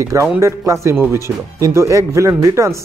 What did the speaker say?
Grounded classy movie ছিল, কিন্তু এক ভিলেন রিটার্নস।